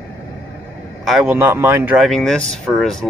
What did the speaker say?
I will not mind driving this for as